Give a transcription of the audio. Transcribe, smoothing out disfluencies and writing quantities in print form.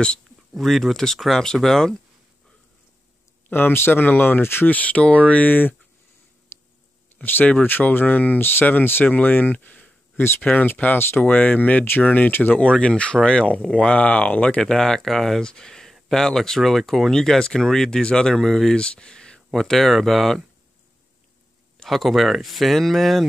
Just read what this crap's about. Seven Alone, a true story of Sabre children, seven sibling whose parents passed away mid-journey to the Oregon Trail. Wow, look at that, guys. That looks really cool. And you guys can read these other movies, what they're about. Huckleberry Finn, man.